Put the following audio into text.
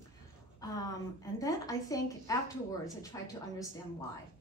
And then I think afterwards, I tried to understand why.